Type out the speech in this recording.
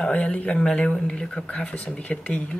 Og jeg er lige i gang med at lave en lille kop kaffe, som vi kan dele.